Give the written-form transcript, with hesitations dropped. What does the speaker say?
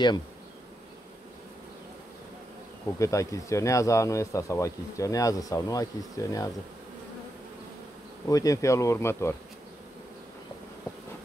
Cu cât achiziționează anul ăsta sau achiziționează sau nu achiziționează. Uite în felul următor.